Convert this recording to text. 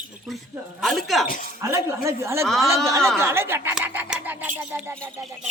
அழுக்கா? அழகு அழகு அழகு அழகு அழகு அழகு.